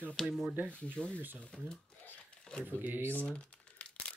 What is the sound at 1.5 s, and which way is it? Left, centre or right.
Speech, centre.